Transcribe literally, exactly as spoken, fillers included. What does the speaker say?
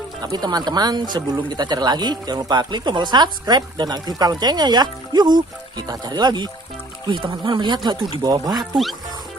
Tapi teman-teman, sebelum kita cari lagi, jangan lupa klik tombol subscribe dan aktifkan loncengnya ya. Yuhu, kita cari lagi. Wih, teman-teman melihat nggak tuh di bawah batu?